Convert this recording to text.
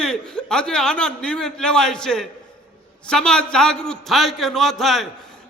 આજે આના નિવેદ લેવાય છે. સમાજ જાગૃત થાય કે ન થાય.